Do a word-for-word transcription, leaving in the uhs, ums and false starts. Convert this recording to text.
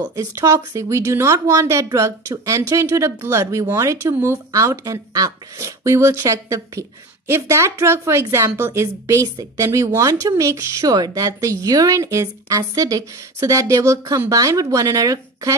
Is toxic, we do not want that drug to enter into the blood. We want it to move out and out. We will check the pH. If that drug, for example, is basic, then we want to make sure that the urine is acidic so that they will combine with one another.